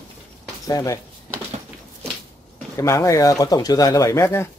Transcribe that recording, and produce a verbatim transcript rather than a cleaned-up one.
Xem này. Cái máng này có tổng chiều dài là bảy mét nhé.